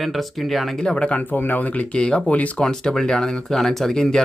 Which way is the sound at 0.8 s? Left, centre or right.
Centre.